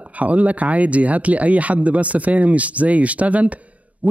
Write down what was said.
هقول لك عادي، هات لي اي حد بس فاهم إزاي يشتغل.